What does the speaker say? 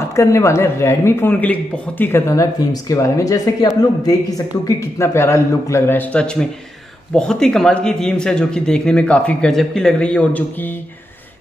बात करने वाले हैं Redmi phone के लिए बहुत ही खतरनाक थीम्स के बारे में। जैसे कि आप लोग देख ही सकते हो कि कितना प्यारा लुक लग रहा है, सच में बहुत ही कमाल की थीम्स है जो कि देखने में काफ़ी गजब की लग रही है और जो कि